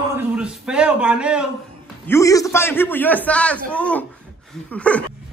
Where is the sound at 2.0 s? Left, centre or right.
Centre.